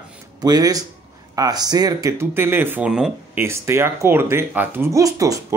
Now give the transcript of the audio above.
Puedes hacer que tu teléfono esté acorde a tus gustos.